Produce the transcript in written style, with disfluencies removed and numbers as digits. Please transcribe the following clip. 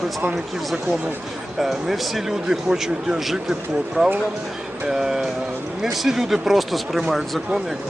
Представників закону. Не всі люди хочуть жити по правилам. Не всі люди просто сприймають закон як